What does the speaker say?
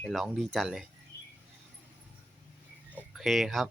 ร้องดีจัดเลย โอเคครับ